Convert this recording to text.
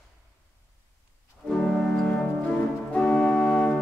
(no speech)